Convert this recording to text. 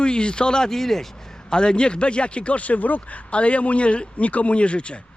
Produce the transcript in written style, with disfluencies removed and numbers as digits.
I 100 lat ileś. Ale niech będzie jaki gorszy wróg, ale jemu nie, nikomu nie życzę.